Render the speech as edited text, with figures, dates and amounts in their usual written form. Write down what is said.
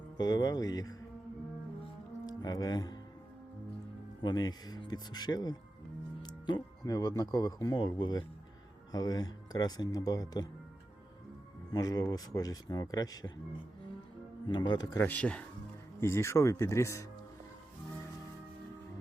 Поливали їх, але вони їх підсушили. Ну, вони в однакових умовах були, але красень набагато, можливо, схожість в нього краще. Набагато краще і зійшов, і підріс.